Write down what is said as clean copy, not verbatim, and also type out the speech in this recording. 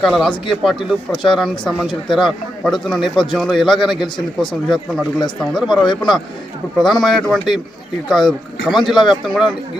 రకాల రాజకీయ పార్టీలు ప్రచారానికి సంబంధించిన తెర పడుతున్న నేపథ్యంలో ఎలాగైనా గెలిచేందుకోసం వ్యూహాత్మకంగా అడుగులేస్తూ ఉన్నారు. మరోవైపున ఇప్పుడు ప్రధానమైనటువంటి ఈ ఖమ్మం జిల్లా వ్యాప్తంగా కూడా.